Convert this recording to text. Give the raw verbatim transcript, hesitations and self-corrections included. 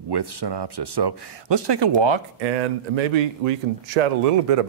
With Synopsys. So let's take a walk and maybe we can chat a little bit about.